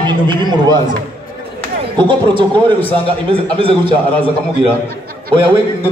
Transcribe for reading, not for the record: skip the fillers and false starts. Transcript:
Ibintu bibi mu rubanza, kuko protocole usanga ameze gutya, araza akamubwira: "Oya we."